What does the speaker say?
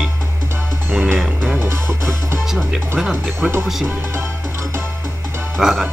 もうね、こっちなんで、これなんで、これが欲しいんだよ。わかっ